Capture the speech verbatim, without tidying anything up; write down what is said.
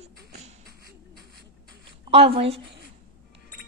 Always.